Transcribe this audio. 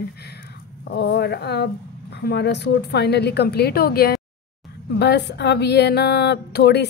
और अब हमारा suit finally complete हो गया है। बस अब ये ना थोड़ी।